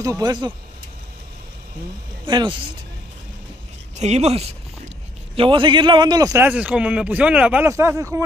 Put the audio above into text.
Supuesto. Bueno, seguimos. Yo voy a seguir lavando los trastes, como me pusieron a lavar los trastes, ¿cómo?